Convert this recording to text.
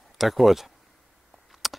Так вот.